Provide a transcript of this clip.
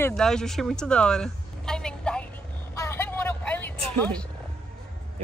Verdade, eu achei muito da hora.